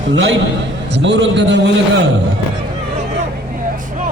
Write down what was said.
Right, 3 ಅಂಕದ ಮೂಲಕ.